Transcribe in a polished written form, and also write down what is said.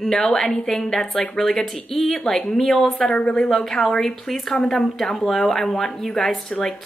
Know anything that's like really good to eat, like meals that are really low calorie, please comment them down below. I want you guys to like